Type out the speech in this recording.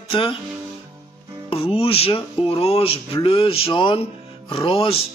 Rouge, orange, bleu, jaune, rose.